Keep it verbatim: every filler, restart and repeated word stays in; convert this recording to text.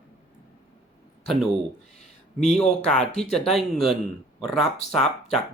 ธนู มีโอกาสที่จะได้เงินรับทรัพย์จาก